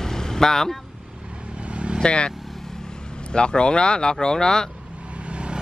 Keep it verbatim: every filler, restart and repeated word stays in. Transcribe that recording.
Ba ẩm. Sao à? Lọt ruộng đó, lọt ruộng đó.